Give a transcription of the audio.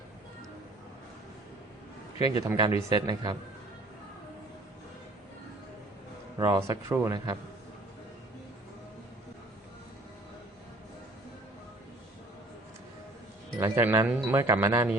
เครื่องจะทำการรีเซ็ตนะครับ รอสักครู่นะครับ หลังจากนั้นเมื่อกลับมาหน้านี้